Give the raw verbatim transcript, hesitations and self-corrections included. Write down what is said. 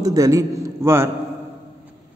The Delhi War.